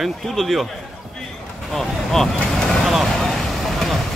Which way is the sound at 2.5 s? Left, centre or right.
Centre.